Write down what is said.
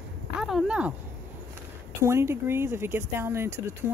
I don't know. 20 degrees, if it gets down into the